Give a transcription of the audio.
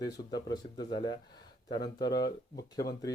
सुद्धा प्रसिद्ध झाल्या. त्यानंतर मुख्यमंत्री.